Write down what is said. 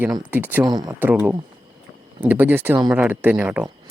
തിരിച്ചു പോകണം, അത്രേ ഉള്ളൂ. ഇതിപ്പോൾ ജസ്റ്റ് നമ്മുടെ അടുത്ത് തന്നെ കേട്ടോ.